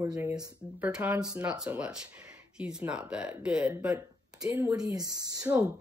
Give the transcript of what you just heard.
Porzingis, Bertans, not so much. He's not that good, but Dinwiddie is so